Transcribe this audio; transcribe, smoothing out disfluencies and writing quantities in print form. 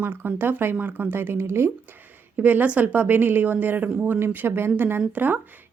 ಮಾಡ್ಕೊತ ಫ್ರೈ ಮಾಡ್ಕೊತಾ ಇದ್ದೀನಿ ಇಲ್ಲಿ. ಇವೆಲ್ಲ ಸ್ವಲ್ಪ ಬೆನಿಲಿ, 1-2-3 ನಿಮಿಷ ಬೆಂದ ನಂತರ.